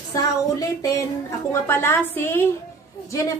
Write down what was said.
Sa ulitin, ako nga pala si Jennifer.